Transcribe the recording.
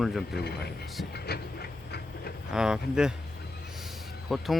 좀 빌고 가야겠어요. 아, 근데 보통.